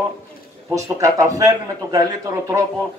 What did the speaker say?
Πως το καταφέρνει με τον καλύτερο τρόπο.